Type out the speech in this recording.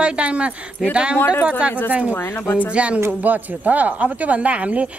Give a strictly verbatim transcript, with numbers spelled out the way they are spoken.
सही टाइममा भेटायौँ त बच्चाको चाहिँ ज्यान बच्यो त। अब त्योभन्दा हामीले।